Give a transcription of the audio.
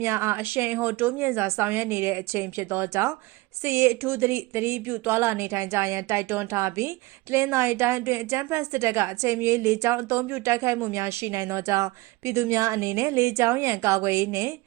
များအားအရှိန်အဟုန်တိုးမြင့်စွာဆောင်ရွက်နေတဲ့အချိန်ဖြစ်သောကြောင့်စစ်ရေးအထူးသတိပြုသွားလာနေထိုင်ကြရန်တိုက်တွန်းထားပြီးတနင်္သာရီတိုင်းအတွင်းအကြမ်းဖက်စစ်တပ်ကအချိန်မရွေးလေကြောင်းအသုံးပြုတိုက်ခိုက်မှုများရှိနိုင်သောကြောင့်ပြည်သူများအနေနဲ့လေကြောင်းရန်ကာကွယ်ရေးနှင့်။